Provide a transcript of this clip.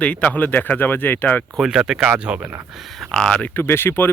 দেই তাহলে দেখা যাবে যে এটা খৈলটাতে কাজ হবে না। আর একটু বেশি।